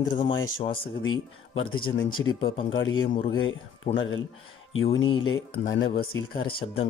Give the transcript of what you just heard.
അനിയന്ത്രിതമായ ശ്വാസഗതി, വർദ്ധിച്ച നെഞ്ചിടിപ്പ്, പങ്കാളിയെ മുറുകെ പുണരൽ, യോനിയിലെ നനവ്, സീൽക്കാര ശബ്ദങ്ങൾ.